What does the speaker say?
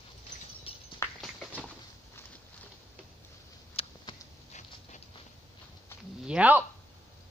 Yep.